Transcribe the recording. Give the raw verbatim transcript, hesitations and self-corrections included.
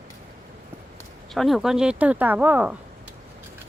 Cho nhiều con dê từ tà bỏ.